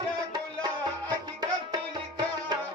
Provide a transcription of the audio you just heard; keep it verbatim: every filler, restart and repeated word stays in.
گلا حقیقت تو لکھا۔